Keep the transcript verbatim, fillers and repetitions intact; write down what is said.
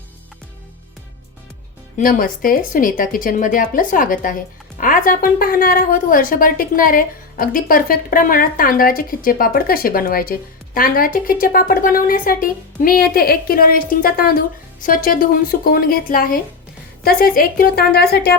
नमस्ते, सुनीता किचनमध्ये आपलं स्वागत आहे. आज आपण पाहणार आहोत वर्षभर टिकणारे अगदी परफेक्ट प्रमाणात तांदळाचे खिच्चे पापड कसे बनवायचे. तांदळाचे खिच्चे पापड बनवण्यासाठी मी येथे एक किलो रेस्टिंगचा तांदूळ स्वच्छ धुवून सुकवून घेतला आहे. तसेच एक किलो तांदळासाठी.